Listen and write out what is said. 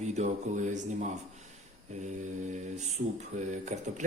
Відео, коли я знімав суп картопля.